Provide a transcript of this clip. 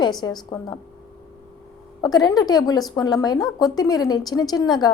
వేసేసుకుందాం. ఒక 2 టేబుల్ స్పూన్లమైన కొత్తిమీరని చిన్న చిన్నగా